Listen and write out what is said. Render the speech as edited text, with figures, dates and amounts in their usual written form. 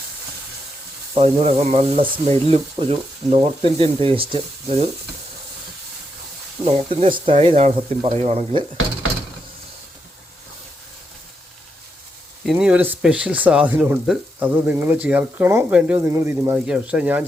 അപ്പോൾ അതിനോടൊപ്പം നല്ല സ്മെല്ലും ഒരു north Indian taste, ഇതൊരു നോർത്ത് ഇന്ത്യൻ സ്റ്റൈലാണ് സത്യം പറയുവാണെങ്കിൽ. ഇനി ഒരു സ്പെഷ്യൽ സാധനമുണ്ട്, അത് നിങ്ങൾ ചേർക്കണോ വേണ്ടയോ നിങ്ങൾ തീരുമാനിക്കുക. പക്ഷേ ഞാൻ